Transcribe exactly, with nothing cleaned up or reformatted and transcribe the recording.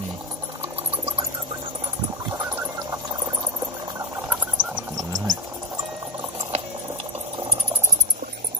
Alright.